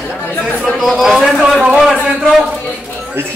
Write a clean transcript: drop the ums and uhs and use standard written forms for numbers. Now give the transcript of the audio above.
Al centro todo. Al centro, por favor, al centro.